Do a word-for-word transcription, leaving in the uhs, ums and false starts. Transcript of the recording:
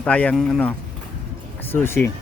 Tayang ano, sushi.